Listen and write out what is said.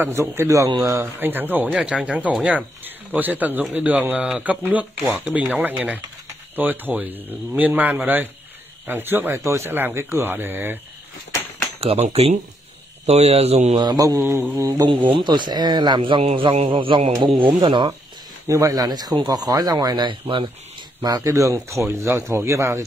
Tận dụng cái đường anh Thắng thổ nha, chào anh Thắng thổ nha. Tôi sẽ tận dụng cái đường cấp nước của cái bình nóng lạnh này này. Tôi thổi miên man vào đây. Đằng trước này tôi sẽ làm cái cửa để cửa bằng kính. Tôi dùng bông gốm, tôi sẽ làm gioăng bằng bông gốm cho nó. Như vậy là nó sẽ không có khói ra ngoài này, mà cái đường thổi rồi thổi kia vào thì.